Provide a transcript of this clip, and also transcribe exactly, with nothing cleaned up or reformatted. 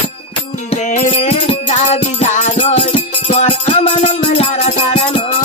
তুই জেড়ে যাবি জাগই, তোর আমার লারা সারা।